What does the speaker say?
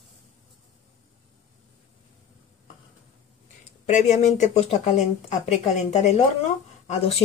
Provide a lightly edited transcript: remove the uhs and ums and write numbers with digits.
Previamente he puesto a precalentar el horno a